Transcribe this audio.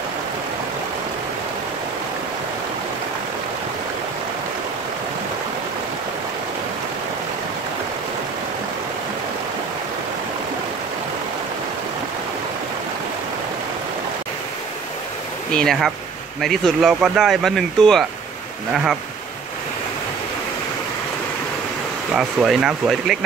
นี่นะครับในที่สุดเราก็ได้มาหนึ่งตัว นะครับ ปลาสวยน้ำสวยเล็กๆ